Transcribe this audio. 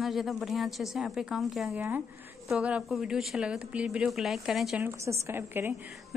ज़्यादा बढ़िया अच्छे से यहाँ पे काम किया गया है। तो अगर आपको वीडियो अच्छा लगा तो प्लीज़ वीडियो को लाइक करें, चैनल को सब्सक्राइब करें।